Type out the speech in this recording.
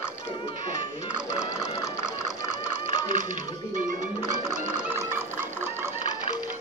Te gustaré.